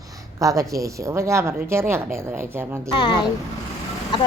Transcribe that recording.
കാക്കച്ചി ചോദിച്ചു. അപ്പോൾ ഞാൻ പറഞ്ഞു ചെറിയ കടയിൽ നിന്ന് കഴിച്ചാൽ മതി എന്ന് പറഞ്ഞു. അപ്പോൾ.